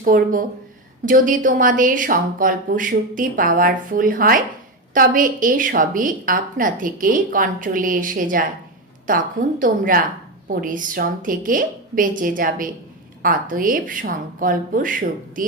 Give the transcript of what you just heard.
করব। যদি তোমাদের সংকল্প শক্তি পাওয়ারফুল হয়, তবে এসবই আপনা থেকেই কন্ট্রোলে এসে যায়। তখন তোমরা পরিশ্রম থেকে বেঁচে যাবে। অতএব সংকল্প শক্তি।